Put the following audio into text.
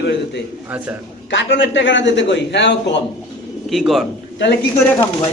দিতে। আচ্ছা, কার্টনের টাকাটা দিতে কই, হ্যাঁ কম। কি কন? তাহলে কি করে খাবো ভাই?